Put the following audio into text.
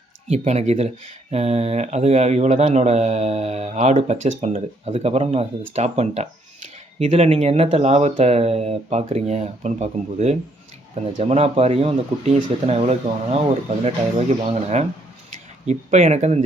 இப்போ எனக்கு இதில் அது இவ்வளோ தான் என்னோடய ஆடு பர்ச்சேஸ் பண்ணது. அதுக்கப்புறம் நான் அதை ஸ்டாப் பண்ணிட்டேன். இதில் நீங்கள் என்னத்தை லாபத்தை பார்க்குறீங்க அப்படின்னு பார்க்கும்போது, இப்போ இந்த ஜமுனாபாரியும் அந்த குட்டியும் சேர்த்து நான் எவ்வளோக்கு வாங்கினேன்னா ஒரு 18,000 ரூபாய்க்கு வாங்கினேன். இப்போ எனக்கு அந்த.